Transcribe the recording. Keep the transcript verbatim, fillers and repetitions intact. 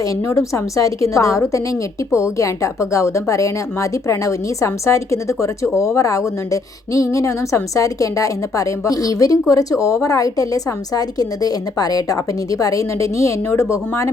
എന്നോടും സംസാരിക്കുന്നത്? പാറു തന്നെ ഞെട്ടിപ്പോവുകയാണ് കേട്ടോ. അപ്പോൾ ഗൗതം പറയാണ്, മതി പ്രണവ്, നീ സംസാരിക്കുന്നത് കുറച്ച് ഓവർ ആവുന്നുണ്ട്, നീ ഇങ്ങനെയൊന്നും സംസാരിക്കേണ്ട എന്ന് പറയുമ്പോൾ ഇവരും കുറച്ച് ഓവറായിട്ടല്ലേ സംസാരിക്കുന്നത് എന്ന് പറയട്ടോ. അപ്പം നിധി പറയുന്നുണ്ട്, നീ എന്നോട് ബഹുമാനം.